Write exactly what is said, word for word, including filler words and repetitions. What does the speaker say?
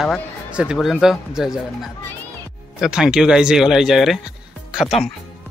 ହେବା। ସେଥି ପର୍ଯ୍ୟନ୍ତ ଜୟ ଜଗନ୍ନାଥ। ତ thank you guys, ହେଇଗଲା ଏଇ ଜାଗାରେ ଖତମ।